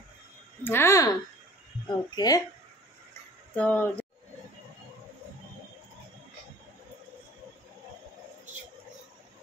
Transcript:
हाँ, ओके। तो।